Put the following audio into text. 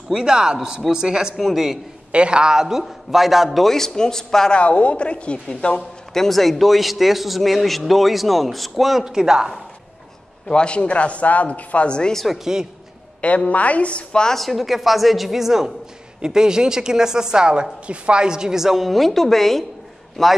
Cuidado, se você responder errado, vai dar 2 pontos para a outra equipe. Então, temos aí 2 terços menos 2 nonos. Quanto que dá? Eu acho engraçado que fazer isso aqui é mais fácil do que fazer divisão. E tem gente aqui nessa sala que faz divisão muito bem, mas